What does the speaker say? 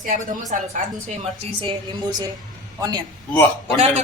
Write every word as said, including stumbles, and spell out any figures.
આ બધો મસાલો છે, આદુ છે, મરચી છે, લીંબુ છે, ઓનિયન. વાહ. વઘાર.